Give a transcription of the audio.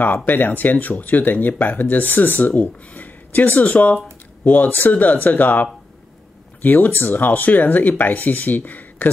啊，被2000除就等于45%。就是说我吃的这个油脂哈，虽然是100 cc，可